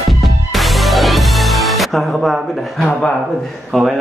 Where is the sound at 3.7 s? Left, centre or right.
Centre.